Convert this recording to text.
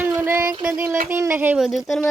একটা দিলে তিনটা খাইবো জুতার।